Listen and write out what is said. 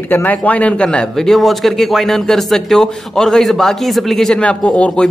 करना है, coin earn करना है, वीडियो वॉच करके कॉइन अर्न कर सकते हो। और गाइस बाकी इस एप्लीकेशन में आपको और कोई